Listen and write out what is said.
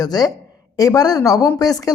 যে এবারের নবম পে স্কেল।